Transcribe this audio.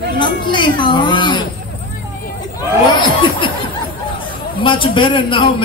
Much better now.